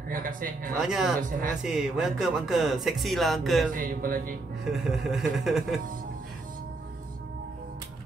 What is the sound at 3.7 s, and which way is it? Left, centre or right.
Speech, right.